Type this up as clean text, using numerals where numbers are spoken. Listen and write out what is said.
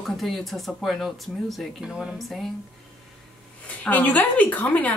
Continue to support Note's music, you know what I'm saying? And you guys be coming at